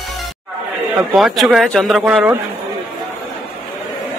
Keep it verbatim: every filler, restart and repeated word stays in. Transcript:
अब पहुंच चुके हैं चंद्रकोना रोड।